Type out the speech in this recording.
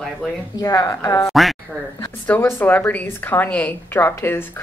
Lively. Yeah. Her. Still with celebrities, Kanye dropped his